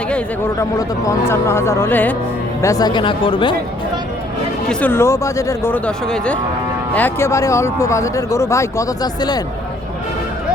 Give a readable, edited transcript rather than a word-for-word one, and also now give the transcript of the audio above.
এই যে গরুটা মূলত 55,000 হলে বেচা কেনা করবে। কিছু লো বাজেটের গরু দর্শক, এই যে একেবারে অল্প বাজেটের গরু। ভাই কত চাচ্ছিলেন?